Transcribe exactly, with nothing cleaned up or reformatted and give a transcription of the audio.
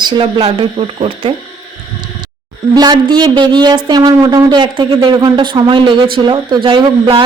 ছিল blood report করতে। Blood দিয়ে বেরিয়ে আসতে আমার মোটামুটি এক থেকে দেড় ঘন্টা সময় লেগেছিল। তো যাই হোক, ব্লাড।